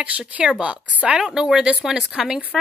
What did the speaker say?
Extra Care Bucks. So I don't know where this one is coming from.